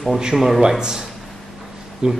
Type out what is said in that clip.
On human rights. In